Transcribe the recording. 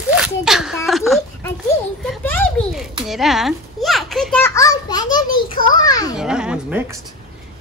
This is the daddy and this is the baby. Vậy đó hả? Yeah, 'cause they're all randomly corn. That one's mixed.